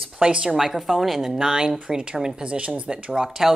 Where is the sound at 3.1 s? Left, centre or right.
Centre.